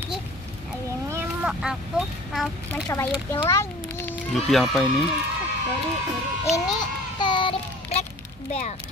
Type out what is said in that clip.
Hari ini aku mau mencoba Yupi lagi. Yupi apa ini? Ini triplek bell.